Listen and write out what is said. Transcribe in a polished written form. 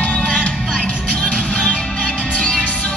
Out of fight, couldn't fight back a tear. So.